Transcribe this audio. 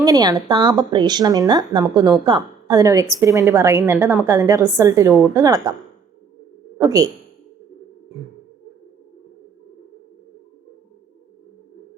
എങ്ങനെയാണ് താപപ്രേഷണം എന്ന് നമുക്ക് നോക്കാം. അതിനൊരു എക്സ്പെരിമെൻറ്റ് പറയുന്നുണ്ട്. നമുക്കതിന്റെ റിസൾട്ടിലോട്ട് കടക്കാം. ഓക്കെ.